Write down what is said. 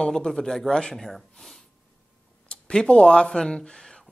A little bit of a digression here. People often